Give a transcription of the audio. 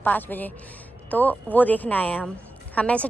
5 बजे, तो वो देखने आए हैं हम। हम ऐसे।